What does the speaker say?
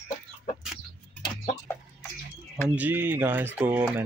हाँ जी गाइस, तो मैं।